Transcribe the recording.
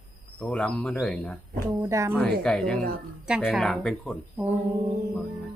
โตลำมาเลยนะ ตัวดำ มาใกล้ๆยัง จัง แปลงร่างเป็นคน โอ้ ว่าง่าย